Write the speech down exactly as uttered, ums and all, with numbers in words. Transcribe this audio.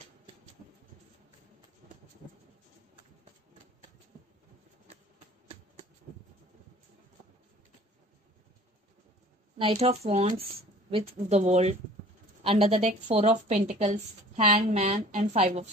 Knight of Wands with the World. Under the deck, Four of Pentacles, Hangman and Five of